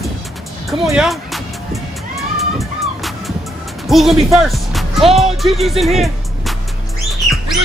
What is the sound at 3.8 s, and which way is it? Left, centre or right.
Speech, centre.